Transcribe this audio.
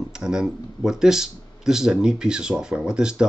And then what this is a neat piece of software. What this does